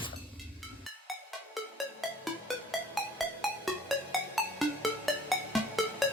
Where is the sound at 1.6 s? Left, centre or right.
Centre.